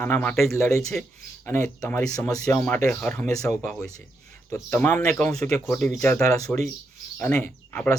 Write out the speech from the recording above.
આના માટે જ લડે છે અને તમારી સમસ્યાઓ માટે હર હંમેશા ઊભા હોય છે. તો તમામને કહું છું કે ખોટી વિચારધારા છોડી અને આપણા.